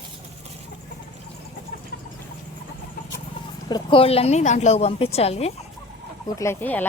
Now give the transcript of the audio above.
ఇప్పుడు కోళ్ళన్నీ దాంట్లో పంపించాలి గూట్లోకి. ఎలా.